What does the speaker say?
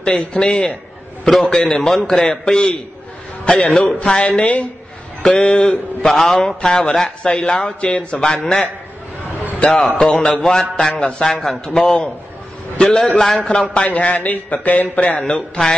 ទេសគ្នា ព្រោះគេនិមន្តគ្រែពីរហើយ។ អនុថែនេះគឺព្រះអង្គថាវរៈសីឡោចេនសវណ្ណៈ តគង់នៅវត្តតាំងកសាំងខាងត្បូង។ ជាលើកឡើងក្នុងបញ្ហានេះ ប្រកេនព្រះអនុថែ។